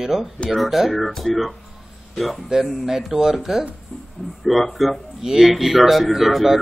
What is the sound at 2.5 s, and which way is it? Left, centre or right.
A man's voice, centre.